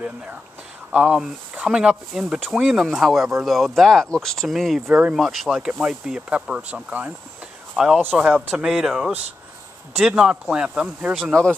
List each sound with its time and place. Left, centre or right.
1.7 s speech: centre
7.7 s speech: centre
8.0 s speech: right
8.5 s speech: centre
11.1 s speech: centre